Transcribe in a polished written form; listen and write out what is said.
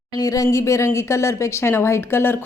आणि रंगीबेरंगी कलरपेक्षा ना व्हाईट कलर.